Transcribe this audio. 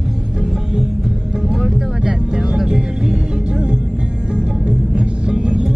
Bore तो हो जाते हो कभी कभी।